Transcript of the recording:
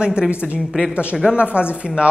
Na entrevista de emprego, está chegando na fase final.